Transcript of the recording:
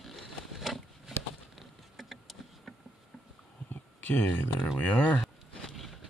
Okay, there we are.